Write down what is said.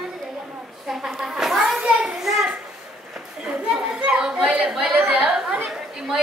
मैले दिएँ।